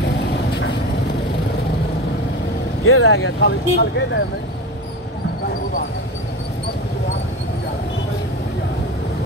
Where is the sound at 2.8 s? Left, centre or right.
Left.